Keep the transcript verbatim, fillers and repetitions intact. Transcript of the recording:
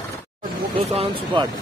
سُہ اوس آن سپاٹ۔